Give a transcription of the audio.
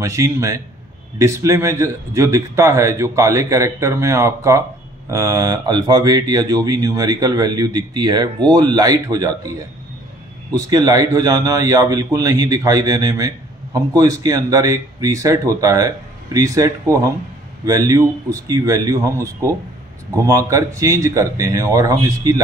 Machine में display में जो दिखता है, जो काले कैरेक्टर में आपका अल्फ़ाबेट या जो भी न्यूमेरिकल वैल्यू दिखती है वो लाइट हो जाती है। उसके लाइट हो जाना या बिल्कुल नहीं दिखाई देने में हमको इसके अंदर एक प्रीसेट होता है, प्रीसेट को हम वैल्यू, उसकी वैल्यू हम उसको घुमाकर चेंज करते हैं और हम इसकी।